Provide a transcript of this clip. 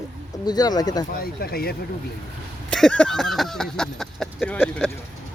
বুঝলাম না কিতা। এটা খাইয়া পেট উগলে গেছে। আমার কাছে এসিড নাই।